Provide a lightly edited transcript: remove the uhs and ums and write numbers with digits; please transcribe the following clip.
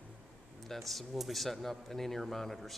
We'll be setting up an in-ear monitor.